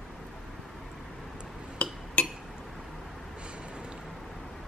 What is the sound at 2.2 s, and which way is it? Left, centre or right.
Clink, left.